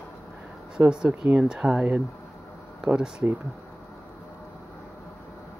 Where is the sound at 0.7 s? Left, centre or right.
Right.